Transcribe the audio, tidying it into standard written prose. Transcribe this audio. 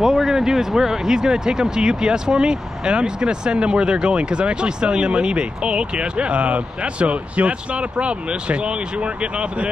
What we're going to do is he's going to take them to UPS for me, and I'm just going to send them where they're going because I'm actually selling them on eBay. Oh, okay. Yeah, no, that's not a problem. As long as you weren't getting off of the